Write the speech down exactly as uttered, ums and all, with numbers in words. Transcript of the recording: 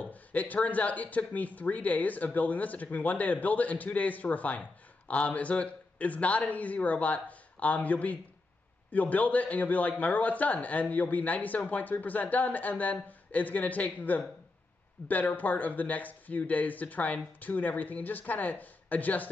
It turns out it took me three days of building this. It took me one day to build it and two days to refine it. Um, so it, it's not an easy robot. Um, you'll be, you'll build it and you'll be like, my robot's done. And you'll be ninety-seven point three percent done. And then it's gonna take the better part of the next few days to try and tune everything and just kinda adjust.